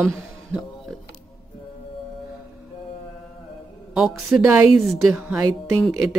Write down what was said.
oxidized, I think it